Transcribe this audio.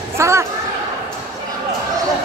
Salah.